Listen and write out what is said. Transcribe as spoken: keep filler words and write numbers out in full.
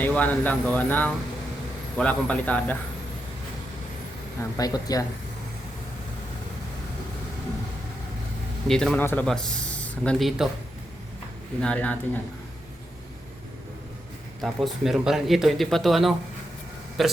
Naiwanan lang gawa ng wala pang palitada. Ah, paikot yan. Dito naman ako sa labas. Hanggang dito. Dinari natin yan. Tapos meron pa rin. Ito, hindi pa to ano.